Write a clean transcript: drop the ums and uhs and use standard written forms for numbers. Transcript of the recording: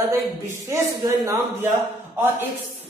एक विशेष जो है नाम दिया और एक।